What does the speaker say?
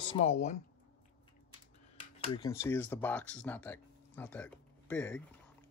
Small one. So you can see is the box is not that big.